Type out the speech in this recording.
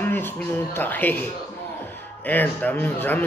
Minuta, hehe. And.